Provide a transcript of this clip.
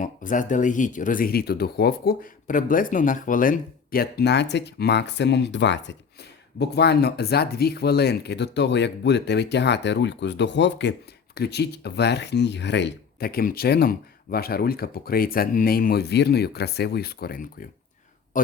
В заздалегідь розігріту духовку приблизно на хвилин 15, максимум 20. Буквально за 2 хвилинки до того, як будете витягати рульку з духовки, включіть верхній гриль. Таким чином, ваша рулька покриється неймовірною красивою скоринкою.